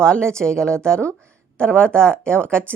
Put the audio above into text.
వాళ్ళే చేయగలుగుతారు. తర్వాత.